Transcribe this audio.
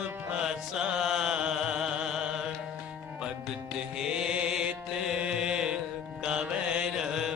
پھاسا۔ بھگت ہیت گاوے۔